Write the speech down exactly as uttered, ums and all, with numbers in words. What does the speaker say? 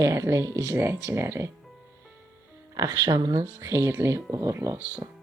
Dəyərli izləyiciləri, axşamınız xeyirli, uğurlu olsun.